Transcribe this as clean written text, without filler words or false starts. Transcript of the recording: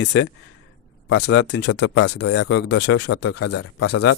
নিচে 5305, একক দশক শতক হাজার, 5000।